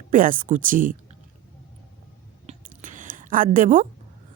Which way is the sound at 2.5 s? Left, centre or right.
Right.